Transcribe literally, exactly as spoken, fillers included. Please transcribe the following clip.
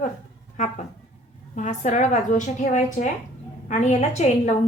बरोबर. हा पण मग हा सरळ बाजू अशा ठेवायचे आणि याला चेन लावून.